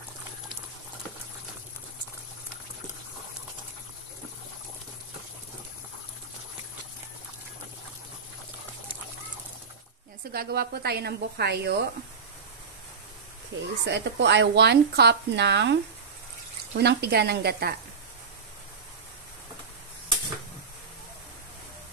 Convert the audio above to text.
Yan, so gagawa po tayo ng bukayo. Okay, so ito po ay 1 cup ng unang piga ng gata.